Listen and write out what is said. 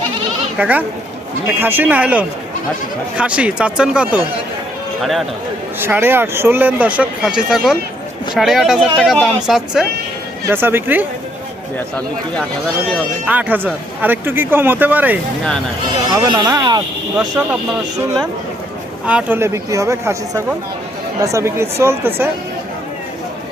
কাকা, এটা খাসি না হলো? খাসি। চাচ্ছেন কত? 8.5। 8.5। শুনলেন দর্শক, খাসি ছাগল 8,500 টাকা দাম চাচ্ছে। বেচা বিক্রি? বেচা বিক্রি 8,000 হলে হবে। 8,000। আর একটু কি কম হতে পারে? না না। হবে না, না 8। দর্শক আপনারা শুনলেন, 8 হলে বিক্রি হবে খাসি ছাগল। বেচা বিক্রি চলতেছে।